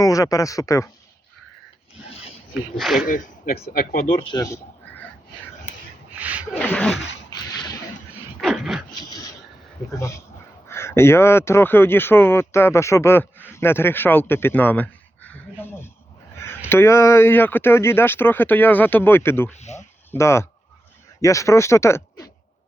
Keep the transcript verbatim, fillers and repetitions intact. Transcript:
Вже переступив. Як, як, як це, Еквадор чи як? Ти куди? Я трохи одійшов від тебе, щоб не тріщалки під нами. Іди за мною. То я, як ти одійдеш трохи, то я за тобою піду. Да? Да. Я ж просто та.